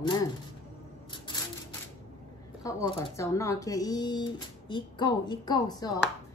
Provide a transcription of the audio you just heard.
Nè có ua có dầu nó kia ít câu sao.